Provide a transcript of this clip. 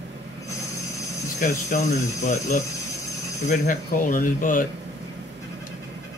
He's got a stone in his butt. Look, a red hot coal in his butt.